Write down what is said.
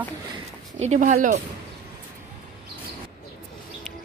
এটা ভালো।